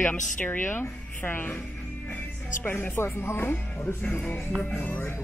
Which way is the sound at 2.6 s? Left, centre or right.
Left.